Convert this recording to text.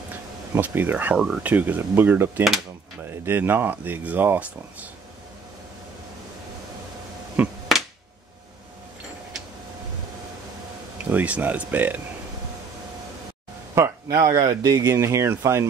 Must be they're harder too, because it boogered up the end of them, but it did not the exhaust ones. At least not as bad. All right, now I gotta dig in here and find